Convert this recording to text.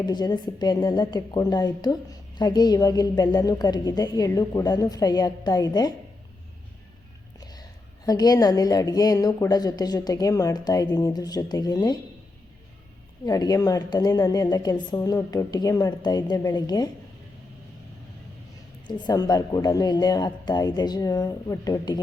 ಬೀಜದ ಸಿಪ್ಪೆಯನ್ನೆಲ್ಲ ತೆಕ್ಕೊಂಡಾಯಿತು. ಹಾಗೆ ಇವಾಗ ಇಲ್ಲಿ ಬೆಲ್ಲನೂ ಕರಗಿದೆ, ಎಳ್ಳು ಕೂಡ ಫ್ರೈ ಆಗ್ತಾ ಇದೆ. ಹಾಗೆ ನಾನಿಲ್ಲಿ ಅಡುಗೆಯನ್ನು ಕೂಡ ಜೊತೆ ಜೊತೆಗೆ ಮಾಡ್ತಾಯಿದ್ದೀನಿ. ಇದ್ರ ಜೊತೆಗೇ ಅಡುಗೆ ಮಾಡ್ತಾನೆ ನಾನು ಎಲ್ಲ ಕೆಲಸವನ್ನು ಒಟ್ಟೊಟ್ಟಿಗೆ ಮಾಡ್ತಾಯಿದ್ದೆ ಬೆಳಗ್ಗೆ. ಸಾಂಬಾರು ಕೂಡ ಇಲ್ಲೇ ಆಗ್ತಾಯಿದೆ ಒಟ್ಟೊಟ್ಟಿಗೆ.